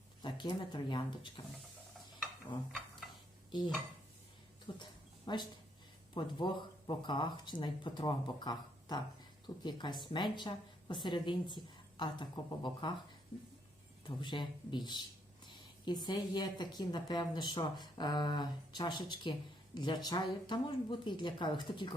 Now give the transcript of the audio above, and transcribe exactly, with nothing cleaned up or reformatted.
Такими трояндочками. О. І тут, бачите, по двох боках, чи навіть по трьох боках. Так, тут якась менша посерединці, а тако по боках то вже більші. І це є такі, напевне, що е, чашечки для чаю, та можуть бути і для кави. Хто кілька.